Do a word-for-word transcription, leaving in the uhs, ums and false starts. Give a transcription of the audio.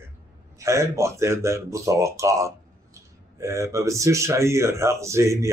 الحياة المعتادة المتوقعة ما بتصيرش أي إرهاق ذهني.